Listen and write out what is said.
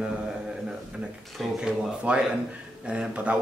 In a pro K1 fight, but that.